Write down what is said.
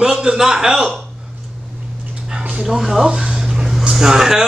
Milk does not help. It don't help? Hell.